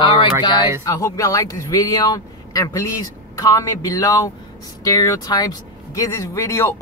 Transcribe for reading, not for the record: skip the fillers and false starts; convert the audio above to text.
Alright guys, I hope y'all like this video, and please comment below stereotypes. Give this video